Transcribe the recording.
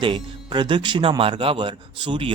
प्रदक्षिणा मार्गावर सूर्य.